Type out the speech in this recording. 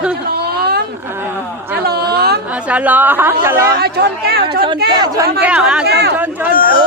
ฉลอง ฉลอง ฉลอง ฉลอง ชนแก้ว ชนแก้ว ชนแก้ว ชน ชน ชน